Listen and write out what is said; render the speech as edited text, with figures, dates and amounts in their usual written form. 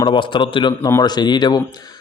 നമ്മുടെ വസ്ത്രത്തിലും നമ്മുടെ ശരീരവും.